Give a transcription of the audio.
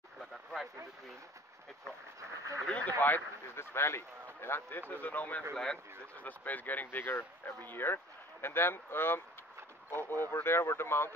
Like a crack in between. The real divide is this valley. Yeah, this is the no man's land. This is the space getting bigger every year. And then over there where the mountain.